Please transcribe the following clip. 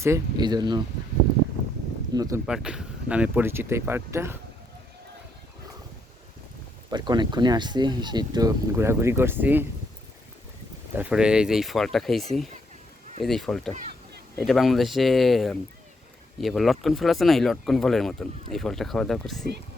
এই জন্য নতুন পার্ক নামে পরিচিত এই পার্কটা। পার্ক অনেকক্ষণই আসছি, এসে একটু ঘোরাঘুরি করছি। তারপরে এই যে এই ফলটা খাইছি, এই যে এই ফলটা, এটা বাংলাদেশে ইয়ে লটকন ফল আছে না, এই লটকন ফলের মতন এই ফলটা খাওয়া দাওয়া করছি।